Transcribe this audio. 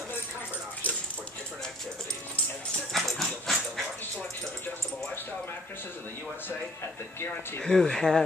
Who has